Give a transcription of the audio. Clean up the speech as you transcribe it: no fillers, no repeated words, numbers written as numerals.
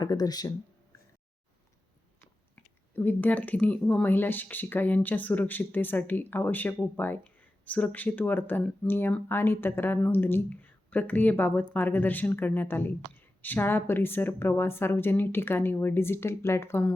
मार्गदर्शन. विद्यार्थिनी व महिला शिक्षिका यांच्या सुरक्षिततेसाठी आवश्यक उपाय, सुरक्षित वर्तन नियम आणि तक्रार नोंदणी प्रक्रियेबाबत मार्गदर्शन करण्यात आले. शाळा परिसर, प्रवास, सार्वजनिक ठिकाणे व डिजिटल प्लॅटफॉर्मवर.